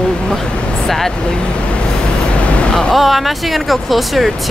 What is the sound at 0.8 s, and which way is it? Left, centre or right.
Speech, centre.